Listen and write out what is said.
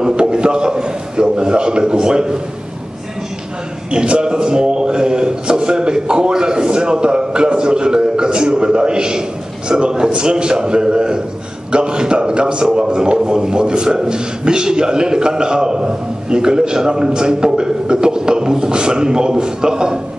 פה מתחת, היום נחל בית גוברין, ימצא את עצמו צופה בכל הסצנות הקלאסיות של קציר ודאיש, בסדר, קוצרים שם וגם חיטה וגם שעורה, וזה מאוד מאוד מאוד יפה. מי שיעלה לכאן להר יגלה שאנחנו נמצאים פה בתוך תרבות גפנים מאוד מפותחת.